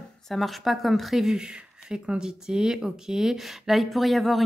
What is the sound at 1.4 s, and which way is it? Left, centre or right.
Speech, centre.